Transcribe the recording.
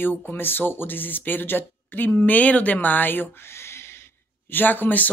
Começou o desespero dia 1º de maio. Já começou.